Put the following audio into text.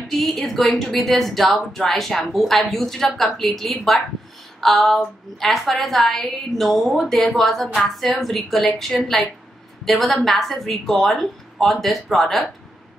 Tea is going to be this Dove dry shampoo. I've used it up completely, but as far as I know, there was a massive recollection, like there was a massive recall on this product.